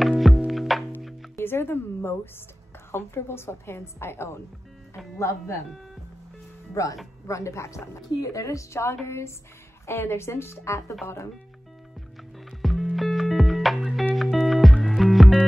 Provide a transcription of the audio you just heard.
These are the most comfortable sweatpants I own. I love them. Run, run to PacSun. Cute. They're just joggers and they're cinched at the bottom.